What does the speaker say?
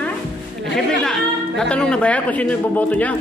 Eh, siyempre, natanong na ba yan kung sino yung boboto niya?